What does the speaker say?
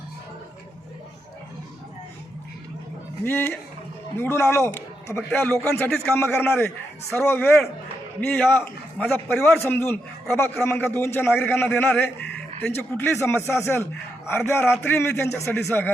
मी निवडून आलो तर फक्त या लोकांसाठीच कामं करणार आहे. सर्व वेळ मी या माझा परिवार समजून प्रभाग क्रमांक 2च्या नागरिकांना देणार आहे. त्यांची कुठलीही समस्या असेल, अर्ध्या रात्री मी त्यांच्यासाठी सहकार्य.